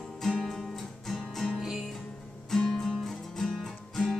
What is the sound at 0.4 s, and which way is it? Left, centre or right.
Music, centre.